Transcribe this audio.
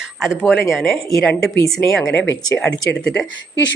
അതുപോലെ ഞാൻ ഈ രണ്ട് പീസിനെയും അങ്ങനെ വെച്ച് അടിച്ചെടുത്തിട്ട് ഈ